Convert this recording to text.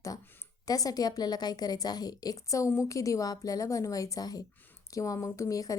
त्यासाठी आपल्याला काय करायचं आहे, एक चौमुखी दिवा आपल्याला बनवायचा आहे किंवा मग तुम्ही एखादी.